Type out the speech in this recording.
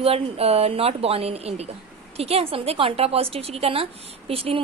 are not born in India. ٹھیک ہے، سمجھدے؟ کنٹرا پازیٹو چ کی کرنا؟ پچھلی نوں۔